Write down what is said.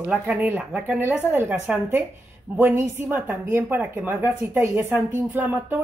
La canela. La canela es adelgazante, buenísima también para quemar grasita y es antiinflamatoria.